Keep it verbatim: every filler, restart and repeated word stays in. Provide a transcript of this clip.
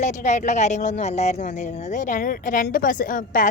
Related ആയിട്ടുള്ള കാര്യങ്ങളൊന്നും അല്ലായിരുന്നു വന്നിരുന്നത്. രണ്ട് രണ്ട് പസ്.